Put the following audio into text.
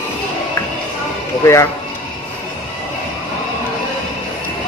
Oke ya.